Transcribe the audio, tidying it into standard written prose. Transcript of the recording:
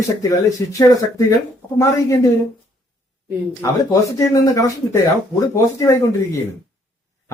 ശക്തികൾ അല്ലെ ശിക്ഷയുടെ ശക്തികൾ അപ്പൊ മാറിയിരിക്കേണ്ടി വരും. അവര് പോസിറ്റീവിൽ നിന്ന് കണക്ഷൻ കിട്ടിയ അവ കൂടുതൽ പോസിറ്റീവ് ആയിക്കൊണ്ടിരിക്കുകയാണ്.